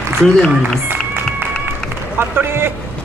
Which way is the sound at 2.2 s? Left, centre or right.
Right.